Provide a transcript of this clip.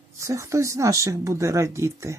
Це хтось з наших буде радіти.